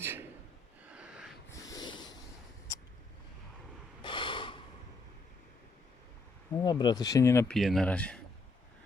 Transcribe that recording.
No dobra, to się nie napiję na razie.